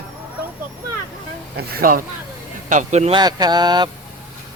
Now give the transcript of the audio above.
ตรงปกมากค่ะ ขอบคุณมากครับ